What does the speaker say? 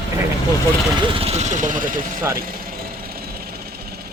కొడుపుంజు. Fifth బహుమతి వచ్చేసి sorry.